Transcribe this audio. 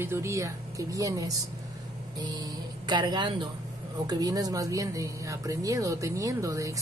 Sabiduría que vienes cargando, o que vienes más bien aprendiendo, teniendo de